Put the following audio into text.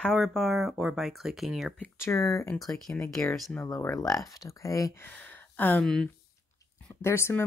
Powerbar or by clicking your picture and clicking the gears in the lower left, okay? There's some